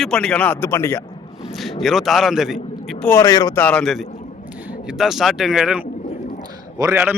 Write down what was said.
பண்டிகைனா அது பண்டிகை 26ஆம் தேதி, இப்போ வர 26ஆம் தேதி இதுதான் ஸ்டார்ட். எங்கள் இடம் ஒரு இடம்.